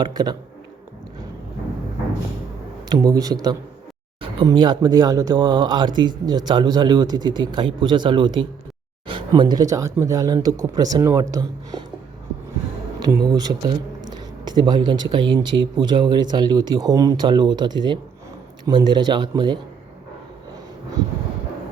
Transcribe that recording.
करा. तुम्ही बघू शकता, मी आतमध्ये आलो तेव्हा आरती चालू झाली होती, तिथे काही पूजा चालू होती. मंदिराच्या आतमध्ये आल्यानंतर खूप प्रसन्न वाटतं. तुम्ही बघू शकता, तिथे भाविकांची काहींची पूजा वगैरे चालली होती, होम चालू होता तिथे मंदिराच्या आतमध्ये.